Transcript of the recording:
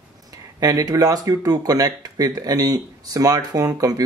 And it will ask you to connect with any smartphone, computer.